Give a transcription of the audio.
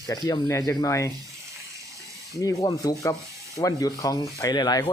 กระเทียมแหน่จักหน่อย มีความสุขกับวันหยุดของไผหลายๆคน